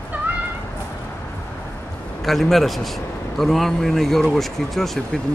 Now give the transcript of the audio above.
Καλημέρα σας. Το όνομά μου είναι Γιώργος Κίτσος, επίτιμος.